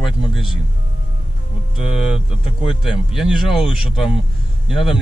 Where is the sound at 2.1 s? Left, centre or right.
Left.